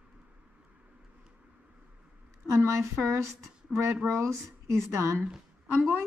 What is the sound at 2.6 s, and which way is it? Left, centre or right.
Speech, right.